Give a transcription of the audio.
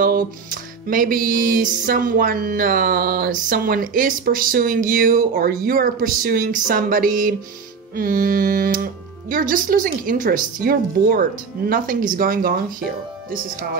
Maybe someone is pursuing you, or you are pursuing somebody. You're just losing interest. You're bored. Nothing is going on here. This is how